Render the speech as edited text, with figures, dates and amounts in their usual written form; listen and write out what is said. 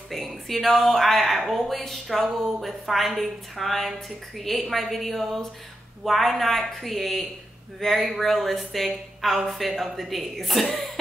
Things. You know, I always struggle with finding time to create my videos. Why not create very realistic outfit of the days?